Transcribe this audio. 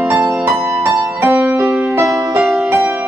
(no speech)